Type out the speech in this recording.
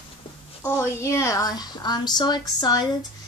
Oh yeah, I'm so excited.